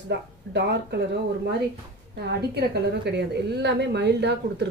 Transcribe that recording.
தான். டார்க் கலரோ ஒரு மாதிரி அடிக்கிற கலரோ கிடையாது, எல்லாமே மைல்டாக கொடுத்துருக்காங்க.